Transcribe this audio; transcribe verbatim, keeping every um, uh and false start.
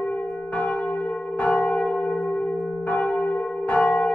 (no speech)